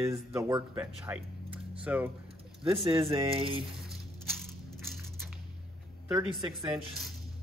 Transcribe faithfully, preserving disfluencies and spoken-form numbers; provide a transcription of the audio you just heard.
Is the workbench height. So this is a thirty-six inch.